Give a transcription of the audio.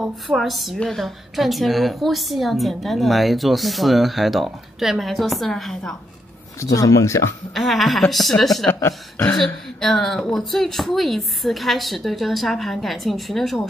富而喜悦的赚钱如呼吸一样简单的。买一座私人海岛。对，买一座私人海岛。这就是梦想。哎，是的，是的，就是我最初一次开始对这个沙盘感兴趣，那时候我。